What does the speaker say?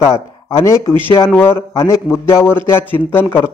अनेक विषयांवर, अनेक मुद्द्यावर त्या चिंतन करतात.